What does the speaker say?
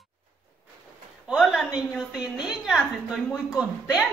Hola niños y niñas, estoy muy contenta.